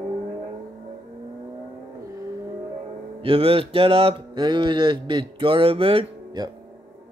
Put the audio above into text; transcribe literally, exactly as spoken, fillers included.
You will get up and you will just be garbage. Yep.